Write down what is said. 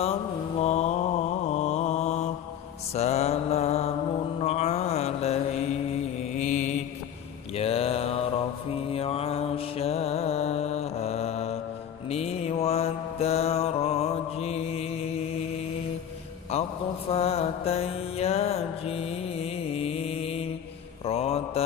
Allah salamun alaik ya rafi'a syani wad daraji atfatan ya.